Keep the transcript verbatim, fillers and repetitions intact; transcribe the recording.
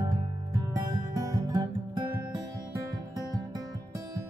(no speech)